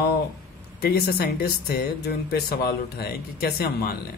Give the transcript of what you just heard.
कई ऐसे साइंटिस्ट थे जो इन पे सवाल उठाए कि कैसे हम मान लें।